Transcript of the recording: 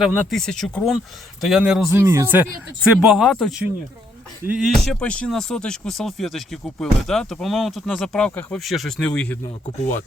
На 1000 крон, то я не розумію, це багато чи ні? І ще почти на соточку салфеточки купили, да? То, по-моєму, тут на заправках взагалі щось невигідно купувати.